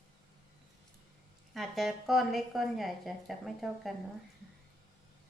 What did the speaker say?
อาจจะก้อนเล็กก้อนใหญ่จะจับไม่เท่ากันเนาะ